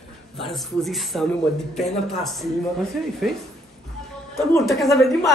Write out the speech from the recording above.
Várias posições, meu mano, de perna pra cima. Mas e aí, fez? Todo mundo tá quer saber demais.